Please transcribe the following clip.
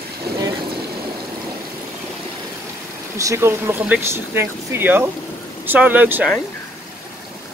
Echt. Dus ik hoop ik nog een blikje terug op de video. Zou leuk zijn.